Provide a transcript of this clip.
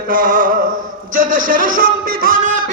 যে দেশের সংবিধানে।